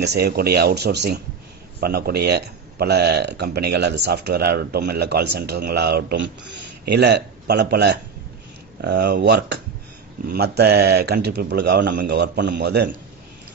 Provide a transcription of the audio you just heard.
செய்யக்கூடிய out sourcing பண்ணக்கூடிய பல கம்பெனிகள், அது சாஃப்ட்வேர் ஆகட்டும், இல்லை கால் சென்டருங்களாகட்டும், இல்லை பல பல ஒர்க் மற்ற கண்ட்ரி பீப்புளுக்காக நம்ம இங்கே ஒர்க் பண்ணும்போது.